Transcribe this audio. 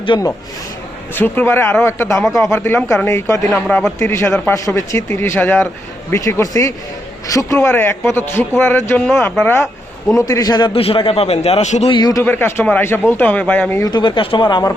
জন্য শুক্রবারে আরও একটা ধামাকা অফার দিলাম, কারণ এই কদিন আমরা আবার 30,500 বেচছি, 30,000 বিক্রি করছি। শুক্রবারে একমাত্র শুক্রবারের জন্য আপনারা 29,200 টাকা পাবেন। যারা শুধু ইউটিউবের কাস্টমার, আইসা বলতে হবে ভাই আমি ইউটিউবের কাস্টমার, আমার।